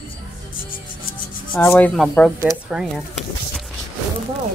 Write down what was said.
Always my broke best friend.